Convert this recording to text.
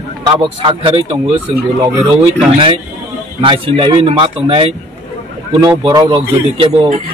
Tabok saktharwi tongo, chwngbo loge rwui tongnai, naisinglaiwi no ma tongnai. Kuno borok rok jodi kebo.